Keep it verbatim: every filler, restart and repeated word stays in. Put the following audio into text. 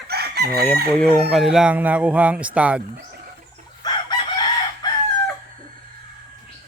O, ayan po yung kanilang nakuhang stag.